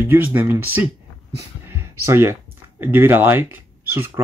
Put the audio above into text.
Use them in C. So yeah, give it a like, subscribe.